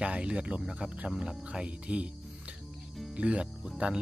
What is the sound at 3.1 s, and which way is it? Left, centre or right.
Speech, right.